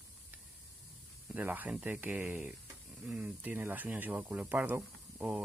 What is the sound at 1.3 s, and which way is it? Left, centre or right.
Speech, right.